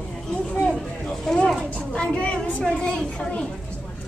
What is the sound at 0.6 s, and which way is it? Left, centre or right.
Speech, centre.